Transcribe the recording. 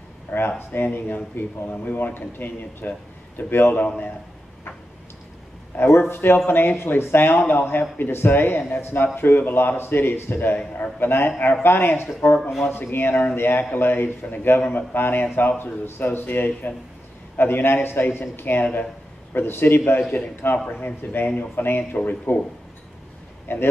Are outstanding young people, and we want to continue to build on that. We're still financially sound, I'll have to say, and that's not true of a lot of cities today. Our finance department once again earned the accolades from the Government Finance Officers Association of the United States and Canada for the city budget and comprehensive annual financial report. And this